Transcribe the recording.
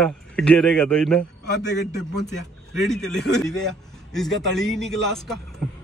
गिरेगा तो ही ना। आधे घंटे पहुंचे, रेडी चले गया। इसका तली ही नहीं गिलास का।